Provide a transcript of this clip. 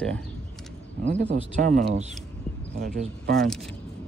There. And look at those terminals that are just burnt.